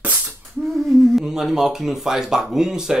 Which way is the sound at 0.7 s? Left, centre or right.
Centre.